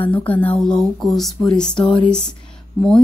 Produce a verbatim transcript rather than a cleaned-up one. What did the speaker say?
No canal Loucos por Stories. Muito.